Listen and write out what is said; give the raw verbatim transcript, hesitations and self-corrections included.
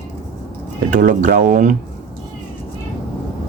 এটা হলো গ্রাউন্ড।